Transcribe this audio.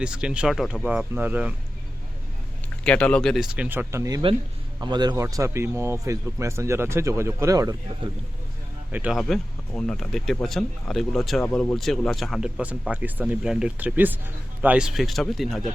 Screenshot অথবা আপনার ক্যাটালগের স্ক্রিনশটটা নেবেন। আমাদের হোয়াটসঅ্যাপ, ইমো, ফেসবুক মেসেঞ্জার আছে, যোগাযোগ করে অর্ডার করে ফেলবেন। এটা হবে ওড়নাটা, দেখতে পাচ্ছেন। আর এগুলো হচ্ছে, আবারও বলছি, এগুলো হচ্ছে 100% Pakistani branded three piece. Price fixed হবে 3000।